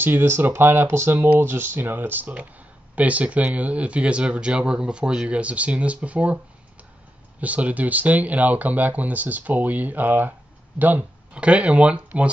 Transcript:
See this little pineapple symbol, just, you know, that's the basic thing. If you guys have ever jailbroken before, you guys have seen this before. Just let it do its thing, and I will come back when this is fully done. Okay, and once